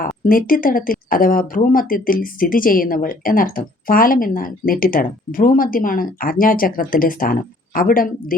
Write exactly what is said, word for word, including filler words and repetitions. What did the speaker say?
നെറ്റിത്തടത്തിൽ അഥവാ ഭ്രൂമധ്യത്തിൽ സ്ഥിതി ചെയ്യുന്നവൾ എന്നർത്ഥം. ഫാലം എന്നാൽ നെറ്റിത്തടം. ഭ്രൂമധ്യമാണ് ആജ്ഞാചക്രത്തിന്റെ സ്ഥാനം. അവിടം.